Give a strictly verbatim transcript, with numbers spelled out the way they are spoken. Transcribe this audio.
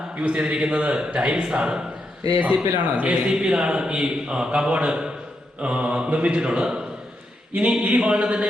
Use ചെയ്തിരിക്കുന്നത് tiles ആണ്. A C പിയിലാണോ? A C പിയിലാണ് ഈ കബോർഡ് നിർമ്മിച്ചിട്ടുള്ളത്. ഇനി ഈ ഹാളിന് തന്നെ.